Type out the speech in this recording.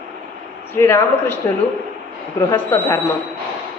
శ్రీరామకృష్ణులు గృహస్థ ధర్మం.